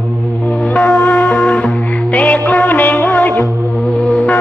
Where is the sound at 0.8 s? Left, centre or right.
Left.